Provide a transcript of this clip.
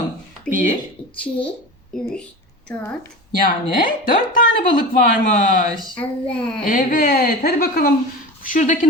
Bir. 2, 3, 4. Yani 4 tane balık varmış. Evet. Evet. Hadi bakalım şuradaki.